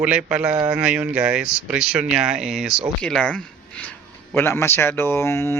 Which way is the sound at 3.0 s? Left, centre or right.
Centre.